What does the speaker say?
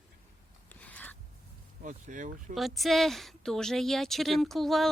Оце ось. Оце теж я черенкувала.